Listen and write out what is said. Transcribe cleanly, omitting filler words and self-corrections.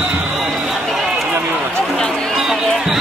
南大町。